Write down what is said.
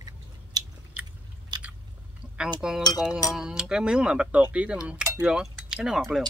Ăn con cái miếng mà bạch tuộc tí vô cái nó ngọt liền.